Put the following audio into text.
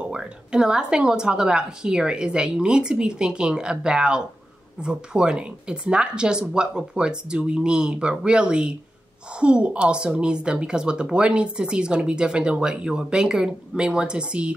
Forward. And the last thing we'll talk about here is that you need to be thinking about reporting. It's not just what reports do we need, but really who also needs them, because what the board needs to see is going to be different than what your banker may want to see.